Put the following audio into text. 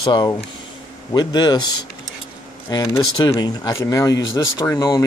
So with this and this tubing, I can now use this 3mm.